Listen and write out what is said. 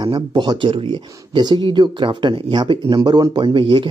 जानना बहुत जरूरी है। जैसे कि जो क्राफ्टन है यहाँ पे नंबर 1 पॉइंट में ये।